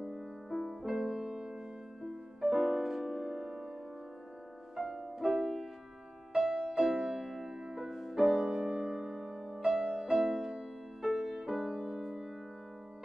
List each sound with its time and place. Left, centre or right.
0.5 s music: centre
0.8 s music: centre
2.0 s music: centre
5.2 s music: centre
7.2 s music: centre
9.6 s music: centre
10.6 s music: centre